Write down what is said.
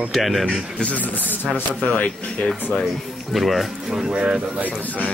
Denim. This is the kind of stuff that like kids like would wear. Would wear that like.